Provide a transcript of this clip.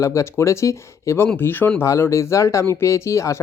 গোলাপ গাছ করেছি এবং ভীষণ ভালো রেজাল্ট আমি পেয়েছি। আশা।